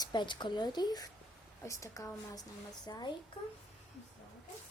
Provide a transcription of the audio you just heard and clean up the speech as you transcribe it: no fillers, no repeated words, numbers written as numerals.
П'ять кольорів. Ось така алмазна мозаїка. Зараз.